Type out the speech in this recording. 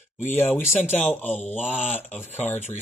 We sent out a lot of cards.